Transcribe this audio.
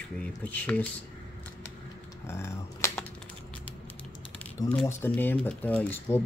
We purchased. Don't know what's the name, but it's